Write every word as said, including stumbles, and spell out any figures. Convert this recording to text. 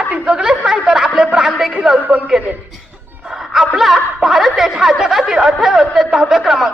जगलेच नाही तर आपले प्राण देखील अर्पण केले. आपला भारत देश हा जगातील अर्थव्यवस्थेत दहाव्या क्रमांक.